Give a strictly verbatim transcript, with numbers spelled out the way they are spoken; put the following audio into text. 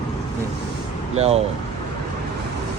นี่ แล้ว